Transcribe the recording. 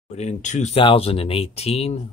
But in 2018,